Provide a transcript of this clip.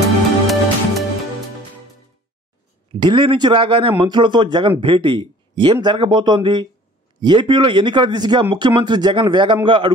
ఢిల్లీ నుంచి రాగానే మంత్రులతో జగన్ భేటీ. ఏం జరగబోతోంది? ఏపీలో ఎన్నికల దిశగా ముఖ్యమంత్రి జగన్ వేగంగా.